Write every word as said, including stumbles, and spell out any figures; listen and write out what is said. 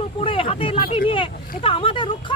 পরে হাতে লাঠি নিয়ে, এটা আমাদের রক্ষা।